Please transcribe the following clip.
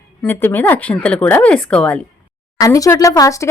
నెత్తి మీద అక్షింతలు కూడా వేసుకోవాలి. అన్ని చోట్ల ఫాస్ట్గా.